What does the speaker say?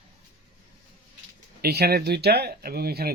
এইখানে দুইটা এবং এখানে।